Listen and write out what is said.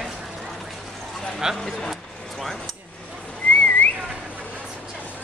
Huh? It's wine. It's wine? Yeah.